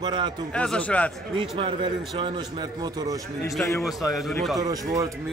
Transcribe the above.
Barátunk Ez a srác. Nincs már velünk sajnos, mert motoros, mint Isten mi. Nyugosztalja, Gyurika. Motoros volt.